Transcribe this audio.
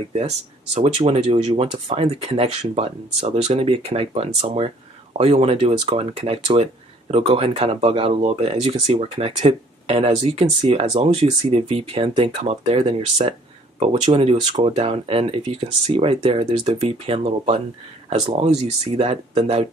Like this. So what you want to do is you want to find the connection button. So there's going to be a connect button somewhere. All you'll want to do is go ahead and connect to it. It'll go ahead and kind of bug out a little bit. As you can see, we're connected. And as you can see, as long as you see the VPN thing come up there, then you're set. But what you want to do is scroll down, and if you can see right there, there's the VPN little button. As long as you see that, then that